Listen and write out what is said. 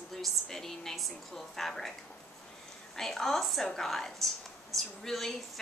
Loose fitting, nice and cool fabric. I also got this really